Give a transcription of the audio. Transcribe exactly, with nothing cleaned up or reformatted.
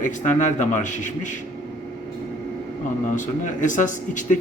Eksternal damar şişmiş. Ondan sonra esas içteki